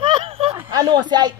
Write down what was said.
I know seh a